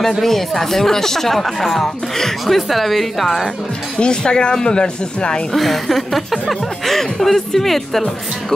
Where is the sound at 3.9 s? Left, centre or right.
Left.